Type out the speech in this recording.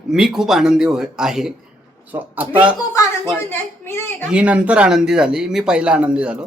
मी खूप आनंदी आहे. सो आता मी खूप आनंदी म्हणजे मी नाही का? ही नंतर आनंदी झाली, मी पहिला आनंदी झालो.